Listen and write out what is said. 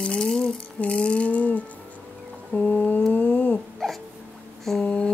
โอ้ โอ้ โอ้